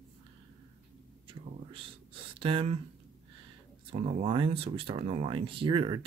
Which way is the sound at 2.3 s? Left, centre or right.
Right.